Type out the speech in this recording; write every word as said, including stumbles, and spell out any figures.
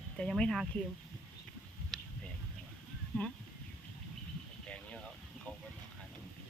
แต่ยังไม่ทาครีม แปลกจังวะ หืม แปลงนี้เขาเขาก็มาขาย